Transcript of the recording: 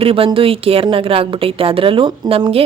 ಬಂದು ಈ KR ನಗರ ಆಗ್ಬಿಟ್ಟೈತೆ. ಅದರಲ್ಲೂ ನಮಗೆ.